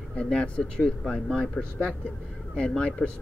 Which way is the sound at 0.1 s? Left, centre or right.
Centre.